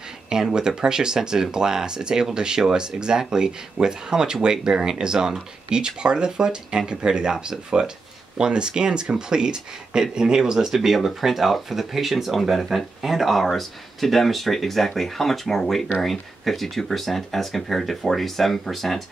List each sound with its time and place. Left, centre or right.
0.3 s speech: centre